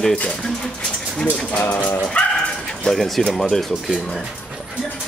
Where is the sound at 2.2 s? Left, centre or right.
Left.